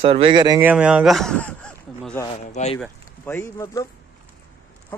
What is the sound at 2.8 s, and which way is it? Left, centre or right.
Speech, centre.